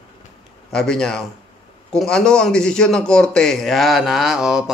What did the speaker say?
Sabi niya, oh, kung ano ang desisyon ng korte, yan ha, oh,